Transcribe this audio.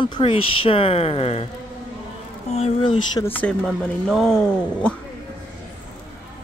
I'm pretty sure. Oh, I really should have saved my money. No.